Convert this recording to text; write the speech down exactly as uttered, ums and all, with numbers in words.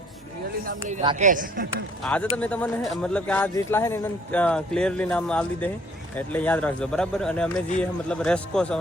રાકેશ. આજે તમે તમને મતલબ કે આ જેટલા છે ને એને ક્લિયરલી નામ આપી દે, એટલે યાદ રાખજો, બરાબર? અને અમે જઈએ મતલબ રેસકોર્સ.